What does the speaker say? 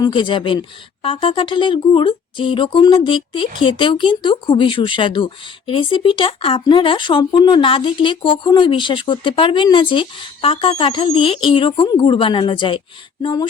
চমকে যাবেন। পাকা কাঁঠালের গুড় যেই রকম না দেখতে, খেতেও কিন্তু খুবই সুস্বাদু। রেসিপিটা আপনারা সম্পূর্ণ না দেখলে কখনোই বিশ্বাস করতে পারবেন না যে পাকা কাঁঠাল দিয়ে এই রকম গুড় বানানো যায়। নমস্কার।